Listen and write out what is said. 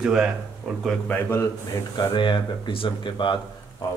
जो है उनको एक बाइबल भेंट कर रहे हैं बैप्टिज्म के बाद। और।